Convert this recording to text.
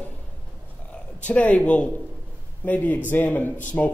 Today we'll maybe examine smoke.